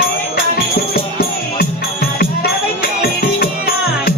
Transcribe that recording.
நான் வரவை தேடுகிறாய்.